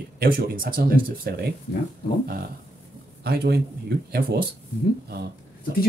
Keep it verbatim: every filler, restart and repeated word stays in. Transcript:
Air Show in Sacheon last Saturday. Yeah, alone? Uh, I joined U- Air Force. Mm-hmm. Uh, So did